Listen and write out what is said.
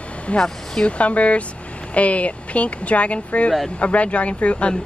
We have cucumbers, a pink dragon fruit, a red dragon fruit,